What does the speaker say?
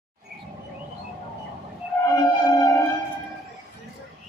(no speech)